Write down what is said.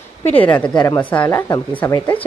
പിന്നെ ഇതിനകത്ത് ഗരം മസാല നമുക്ക് ഈ സമയത്ത്